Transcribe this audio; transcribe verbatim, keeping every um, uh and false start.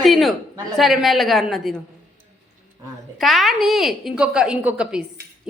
తిను, సరే, మెల్లగా అన్న తిను. అదే. కానీ ఇంకొక ఇంకొక పీస్.